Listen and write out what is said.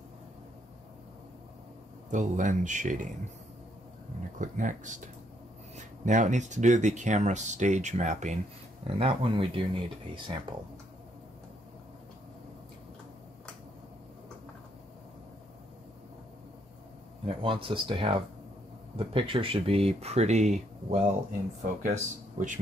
The lens shading. I'm going to click next. Now it needs to do the camera stage mapping, and that one we do need a sample. And it wants us to have, the picture should be pretty well in focus, which